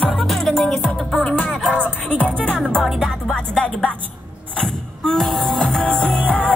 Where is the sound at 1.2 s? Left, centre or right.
Left.